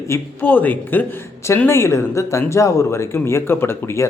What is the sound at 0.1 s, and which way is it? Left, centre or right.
Speech, left.